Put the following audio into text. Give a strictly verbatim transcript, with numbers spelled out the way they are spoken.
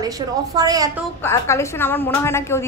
Collection অফারে এত collection আমার মনে হয় না কেউ।